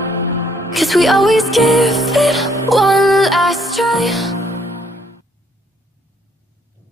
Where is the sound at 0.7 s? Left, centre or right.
Centre.